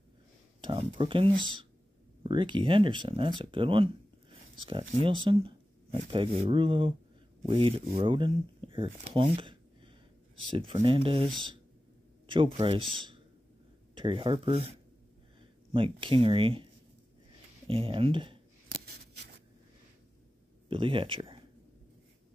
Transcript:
Tom Brookens, Rickey Henderson, that's a good one. Scott Nielsen, Mike Pagliarulo, Wade Roden, Eric Plunk, Sid Fernandez, Joe Price, Terry Harper, Mike Kingery, and Billy Hatcher.